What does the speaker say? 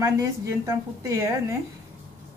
Manis jintan putih ya ni.